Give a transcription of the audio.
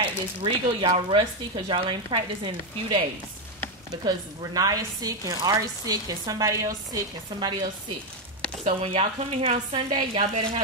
Practice Regal, y'all rusty because y'all ain't practicing in a few days. Because Renia's sick and Ari's sick and somebody else sick and somebody else sick. So when y'all come in here on Sunday, y'all better have